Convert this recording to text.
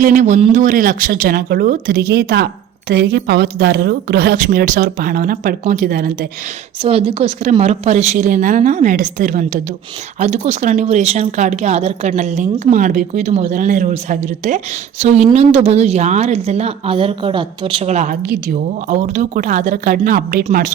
1.5 ಲಕ್ಷ ಜನಗಳು ತೆರಿಗೆ ಪಾವತಿದಾರರು ಗೃಹಲಕ್ಷ್ಮಿ 2000 ರೂಪಾಯಿ ಹಣವನ್ನು ಪಡ್ಕೊತಿದ್ದಾರಂತೆ. ಸೊ ಅದಕ್ಕೋಸ್ಕರ ಮರುಪರಿಶೀಲನೆನ ನಡೆಸ್ತಿರುವಂಥದ್ದು. ಅದಕ್ಕೋಸ್ಕರ ನೀವು ರೇಷನ್ ಕಾರ್ಡ್ಗೆ ಆಧಾರ್ ಕಾರ್ಡ್ನ ಲಿಂಕ್ ಮಾಡಬೇಕು. ಇದು ಮೊದಲನೇ ರೂಲ್ಸ್ ಆಗಿರುತ್ತೆ. ಸೊ ಇನ್ನೊಂದು ಬಂದು, ಯಾರೆಲ್ಲ ಆಧಾರ್ ಕಾರ್ಡ್ 10 ವರ್ಷಗಳಾಗಿದೆಯೋ ಅವ್ರದ್ದು ಕೂಡ ಆಧಾರ್ ಕಾರ್ಡ್ನ ಅಪ್ಡೇಟ್ ಮಾಡಿಸ್.